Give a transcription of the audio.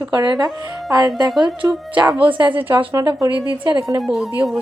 করে না। আর দেখো চুপচাপ বসে আছে, চশমাটা পরিয়ে দিয়েছে। আর এখানে বৌদিও।